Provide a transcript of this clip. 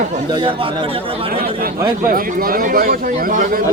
મહેશભાઈ.